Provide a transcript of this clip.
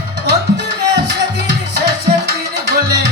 অন্তিমে সেদিন শেষের দিন হলে।